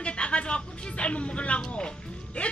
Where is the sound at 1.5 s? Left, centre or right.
Left.